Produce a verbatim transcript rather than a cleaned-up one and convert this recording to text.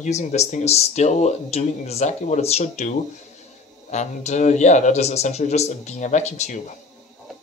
Using this thing is still doing exactly what it should do. And uh, yeah, that is essentially just being a vacuum tube.